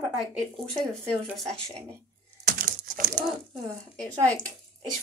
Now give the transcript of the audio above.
But like it also feels refreshing. It's like it's.